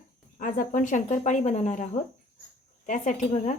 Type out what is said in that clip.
आज आपण शंकरपाळी बनवणार आहोत. त्यासाठी बघा.